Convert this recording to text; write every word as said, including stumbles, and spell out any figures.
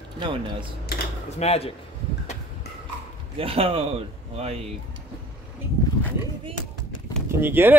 No one knows. It's magic. Dude, why you? Maybe? Can you get it?